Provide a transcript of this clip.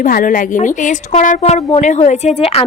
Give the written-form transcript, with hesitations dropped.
ভালো লাগেনি। টেস্ট করার পর মনে হয়েছে যে।